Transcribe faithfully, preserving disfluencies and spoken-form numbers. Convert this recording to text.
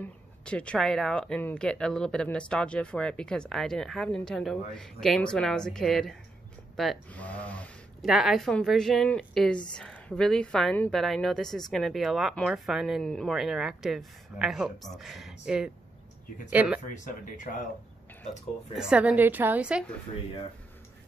To try it out and get a little bit of nostalgia for it because I didn't have Nintendo games when I was a kid. But wow. That iPhone version is really fun, but I know this is gonna be a lot more fun and more interactive. I hope it. You can start a free seven-day trial. That's cool for your seven-day trial, you say? For free, yeah.